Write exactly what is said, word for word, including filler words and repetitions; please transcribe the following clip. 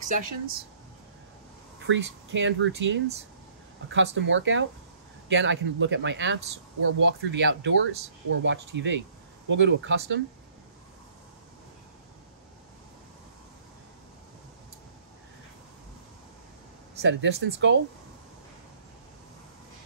Sessions, pre-canned routines, a custom workout. Again, I can look at my apps or walk through the outdoors or watch T V. We'll go to a custom. Set a distance goal.